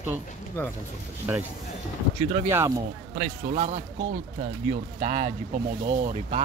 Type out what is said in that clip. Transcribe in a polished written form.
Dalla Consortaggi. Ci troviamo presso la raccolta di ortaggi, pomodori,